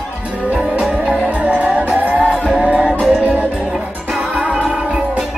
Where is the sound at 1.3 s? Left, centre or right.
Right.